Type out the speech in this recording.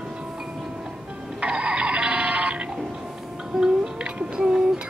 1, 2,